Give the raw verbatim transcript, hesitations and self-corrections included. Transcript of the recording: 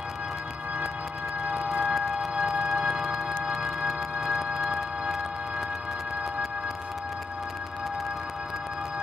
(no speech)